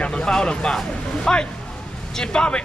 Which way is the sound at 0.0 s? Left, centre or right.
Left.